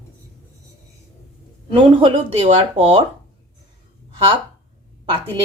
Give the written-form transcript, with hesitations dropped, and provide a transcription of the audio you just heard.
নুন হলুদ দেওয়ার পর হাফ পাতিলে।